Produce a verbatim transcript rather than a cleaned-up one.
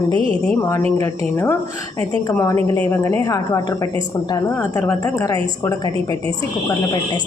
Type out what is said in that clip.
అండి ఇది morning routine. అయితే ఇంకా మార్నింగ్ లేవగానే హాట్ వాటర్ పెట్టేసుకుంటాను. ఆ తర్వాత ఇంకా రైస్ కూడా కడిగి పెట్టేసి కుక్కర్లో పెట్టేస్తాను.